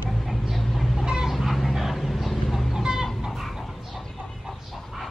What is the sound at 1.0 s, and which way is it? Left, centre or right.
Chicken, right.